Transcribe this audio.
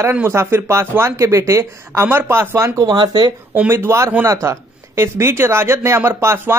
मुसाफिर पासवान के बेटे अमर पासवान को वहां से उम्मीदवार होना था। इस बीच राजद ने अमर पासवान।